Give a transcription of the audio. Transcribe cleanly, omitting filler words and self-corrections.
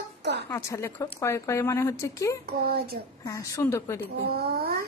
ক। আচ্ছা, লেখো। কয়ে কয়ে মানে হচ্ছে কি? ক যোগ। হ্যাঁ, সুন্দর করে লিখবে। ক।